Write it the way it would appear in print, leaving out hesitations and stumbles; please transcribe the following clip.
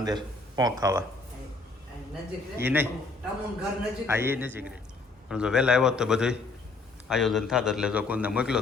અંદર પોંક ખાવા. નજીક. એ નહીં. ટમુન ઘર નજીક. હા, એ નજીક રહે, પણ જો વહેલા આવ્યો તો બધું આયોજન થાત. એટલે જો કોઈને મોકલો.